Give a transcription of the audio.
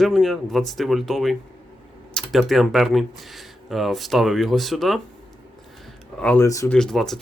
Живлення 20 вольтовий, 5 амперний. Вставив його сюди, але сюди ж 20.